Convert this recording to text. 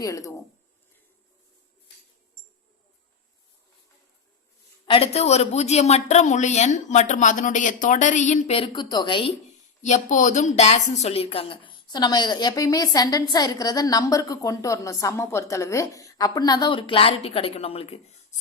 எழுதுவோம். அடுத்து ஒரு பூஜ்ஜியமற்ற முழு எண் மற்றும் அதனுடைய தொடரியின் பெருக்கு தொகை எப்போதும் டேஷ்னு சொல்லியிருக்காங்க. ஸோ நம்ம எப்பயுமே சென்டென்ஸா இருக்கிறத நம்பருக்கு கொண்டு வரணும் சம்ம பொறுத்தளவு. அப்படின்னா தான் ஒரு கிளாரிட்டி கிடைக்கும் நம்மளுக்கு.